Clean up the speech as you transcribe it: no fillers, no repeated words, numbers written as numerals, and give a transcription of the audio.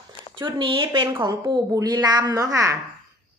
ชุดนี้เป็นของปู่บุรีรัมย์เนาะค่ะ